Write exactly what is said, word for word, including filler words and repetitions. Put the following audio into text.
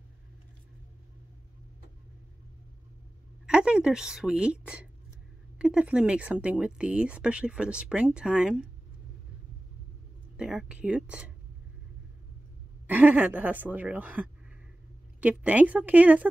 I think they're sweet. Could definitely make something with these, especially for the springtime. They are cute. The hustle is real. Give thanks. Okay, that's a